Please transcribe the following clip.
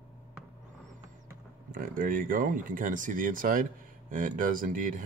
All right, there you go. You can kind of see the inside. It does indeed